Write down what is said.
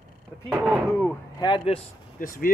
The people who had this vehicle.